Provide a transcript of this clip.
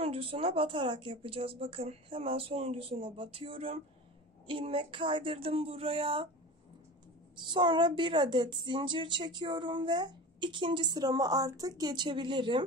Sonuncusuna batarak yapacağız. Bakın hemen sonuncusuna batıyorum. İlmek kaydırdım buraya. Sonra bir adet zincir çekiyorum ve ikinci sırama artık geçebilirim.